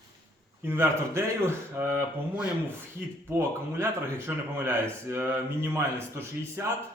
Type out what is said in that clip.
Інвертор Deye, по-моєму, вхід по акумуляторах, якщо не помиляюсь, мінімальний 160.